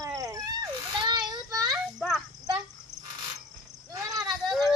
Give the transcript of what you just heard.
బుడ్డమ్మ, ఊదుతావా? దా. దా. నువ్వు నా.